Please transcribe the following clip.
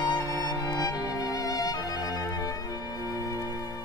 (no speech)